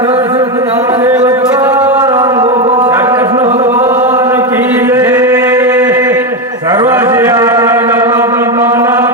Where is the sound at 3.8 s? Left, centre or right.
Centre.